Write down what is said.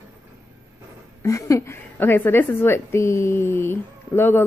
Okay, so this is what the logo